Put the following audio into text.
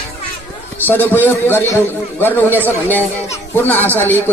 सदुपयोग गर्नुहुनेछ भन्ने पूर्ण आशा लिएको।